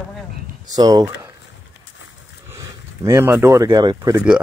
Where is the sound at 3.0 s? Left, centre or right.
Centre.